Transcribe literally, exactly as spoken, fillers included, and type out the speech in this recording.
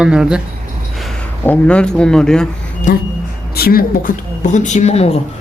Nerede? Abi nerede bunlar ya? Hı? Team bakın. Bakın Team orada.